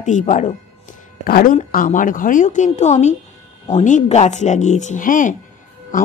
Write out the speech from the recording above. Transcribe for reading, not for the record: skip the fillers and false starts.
পারো, কারণ আমার ঘরেও কিন্তু আমি অনেক গাছ লাগিয়েছি। হ্যাঁ।